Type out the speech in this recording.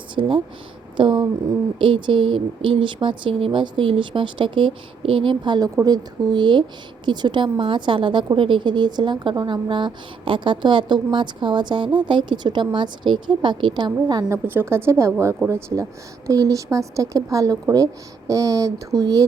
এসেছিলাম। তো এই যে ইলিশ মাছ, চিংড়ি মাছ, তো ইলিশ মাছটাকে এনে ভালো করে ধুয়ে কিছুটা মাছ আলাদা করে রেখে দিয়েছিলাম, কারণ আমরা একা তো এত মাছ খাওয়া যায় না, তাই কিছুটা মাছ রেখে বাকিটা আমরা রান্না পুজোর কাজে ব্যবহার করেছিলাম। তো ইলিশ মাছটাকে ভালো করে ধুয়ে।